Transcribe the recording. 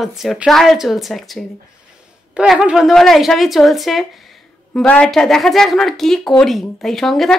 হচ্ছে, ট্রায়াল চলছে অ্যাকচুয়ালি। তো এখন সন্ধ্যাবেলা এইসবই চলছে, বাট দেখা যায় এখন আর কি করি, তাই সঙ্গে থাক।